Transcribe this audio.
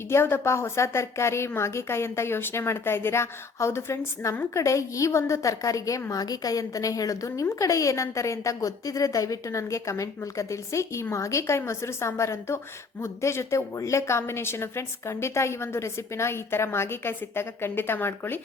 ಇದ್ಯಾವ್ದಪ್ಪ ಹೊಸ ತರಕಾರಿ ಮಾಗಿಕಾಯಿ ಅಂತ ಯೋಚನೆ ಮಾಡ್ತಾ ಇದ್ದೀರಾ? ಹೌದು ಫ್ರೆಂಡ್ಸ್, ನಮ್ಮ ಕಡೆ ಈ ಒಂದು ತರಕಾರಿಗೆ ಮಾಗಿಕಾಯಿ ಅಂತಲೇ ಹೇಳೋದು. ನಿಮ್ಮ ಕಡೆ ಏನಂತಾರೆ ಅಂತ ಗೊತ್ತಿದ್ರೆ ದಯವಿಟ್ಟು ನನಗೆ ಕಮೆಂಟ್ ಮೂಲಕ ತಿಳಿಸಿ. ಈ ಮಾಗಿಕಾಯಿ ಮೊಸರು ಸಾಂಬಾರಂತೂ ಮುದ್ದೆ ಜೊತೆ ಒಳ್ಳೆ ಕಾಂಬಿನೇಷನ್ ಫ್ರೆಂಡ್ಸ್. ಖಂಡಿತ ಈ ಒಂದು ರೆಸಿಪಿನ ಈ ಥರ ಮಾಗಿಕಾಯಿ ಸಿಕ್ಕಾಗ ಖಂಡಿತ ಮಾಡ್ಕೊಳ್ಳಿ.